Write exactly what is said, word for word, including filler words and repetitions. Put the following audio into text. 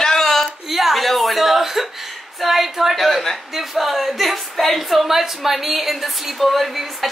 Yeah. So, so I thought uh, they've uh, they've spent so much money in the sleepover. We